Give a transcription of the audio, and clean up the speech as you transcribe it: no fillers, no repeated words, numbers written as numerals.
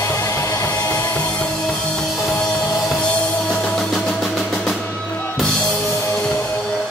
(no speech)